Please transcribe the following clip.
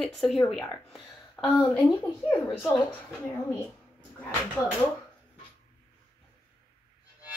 So here we are. And you can hear the result. Here, let me grab a bow.